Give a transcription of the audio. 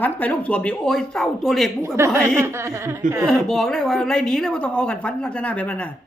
ฝันไปลงสวมนี่โอ้ยเศร้าตัวเลขกูก็บ่ให้ บอกเลยว่าไล่หนีเลยว่าต้องเอาขันฝันลักษณะแบบนั้นน่ะ